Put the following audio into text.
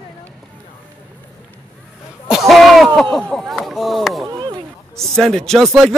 Oh! Send it just like that.